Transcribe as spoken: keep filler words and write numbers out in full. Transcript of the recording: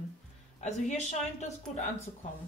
Also hier scheint das gut anzukommen.